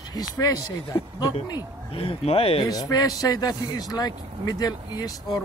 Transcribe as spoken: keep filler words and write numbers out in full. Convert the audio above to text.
His face say that, not me. Não é ele. É? His Face say that he is like Middle East or.